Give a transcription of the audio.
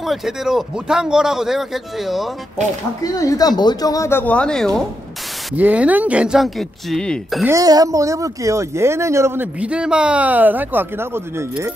을 제대로 못한 거라고 생각해주세요. 바퀴는 일단 멀쩡하다고 하네요. 얘는 괜찮겠지. 얘 한번 해볼게요. 얘는 여러분들 믿을만 할 것 같긴 하거든요. 얘.